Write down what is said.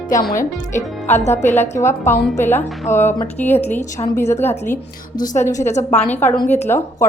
त्यामुळे एक अर्धा पेला किंवा पाऊण पेला मटकी घेतली, छान भिजत घातली. दुसऱ्या दिवशी त्याचं पाणी काढून घेतलं.